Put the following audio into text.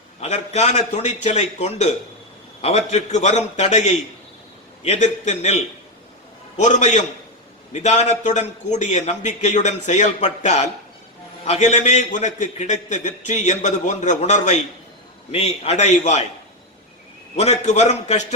அதற்கான துணிச்சலை கொண்டு அவற்றுக்கு வரும் தடையை எதிர்த்து நில். பொறுமையும் நிதானத்துடன் கூடிய நம்பிக்கையுடன் செயல்பட்டால் அகிலமே உனக்கு கிடைத்த வெற்றி என்பது போன்ற உணர்வை நீ அடைவாய். உனக்கு வரும் கஷ்ட.